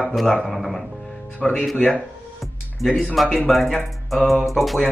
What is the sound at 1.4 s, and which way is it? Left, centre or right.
Speech, centre.